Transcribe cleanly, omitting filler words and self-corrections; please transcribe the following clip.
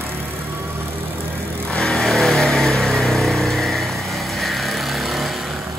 (no speech)